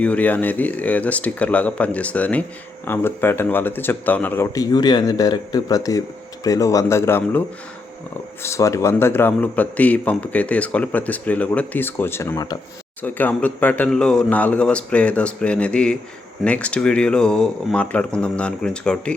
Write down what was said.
Urea అనేది ఏదో sticker లాగా పనిచేస్తుందని అమృత్ ప్యాటర్న్ వాళ్ళైతే చెప్తా ఉన్నారు. కాబట్టి యూరియా అనేది డైరెక్ట్ ప్రతి స్ప్రేలో 100 గ్రాములు, సారీ 100 గ్రాములు ప్రతి పంపుకైతే వేసుకోవాలి. ప్రతి స్ప్రేలో కూడా తీసుకోవచ్చు అనమాట. సో ఇక అమృత్ ప్యాటర్న్లో నాలుగవ స్ప్రే, ఐదవ స్ప్రే అనేది నెక్స్ట్ వీడియోలో మాట్లాడుకుందాం దాని గురించి. కాబట్టి.